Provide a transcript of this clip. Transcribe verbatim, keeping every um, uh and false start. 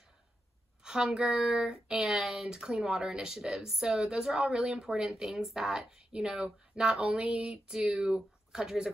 Hunger, and clean water initiatives. So those are all really important things that, you know, not only do countries